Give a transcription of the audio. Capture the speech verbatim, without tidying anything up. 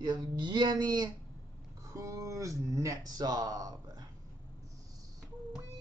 Evgeny Kuznetsov.